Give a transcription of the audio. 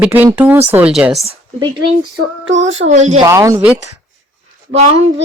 Between two soldiers. Between two soldiers. Bound with. Bound.